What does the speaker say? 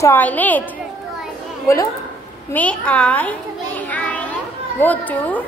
Toilet. बोलो, may I go to.